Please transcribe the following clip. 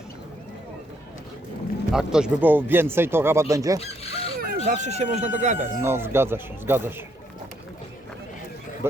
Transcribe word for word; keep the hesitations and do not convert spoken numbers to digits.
A ktoś by było więcej, to rabat będzie? Zawsze się można dogadać. No zgadza się, zgadza się.